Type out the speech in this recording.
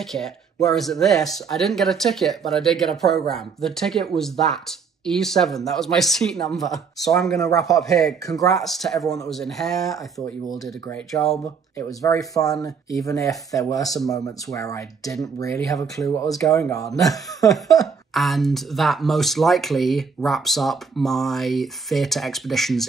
Ticket. Whereas at this, I didn't get a ticket, but I did get a program. The ticket was that E7, that was my seat number. So I'm gonna wrap up here. Congrats to everyone that was in Hair. I thought you all did a great job. It was very fun, even if there were some moments where I didn't really have a clue what was going on. And that most likely wraps up my theatre expeditions.